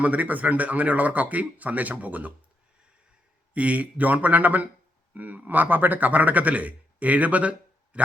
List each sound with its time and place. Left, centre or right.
0.0 s a man's voice: right
3.5 s a man's voice: right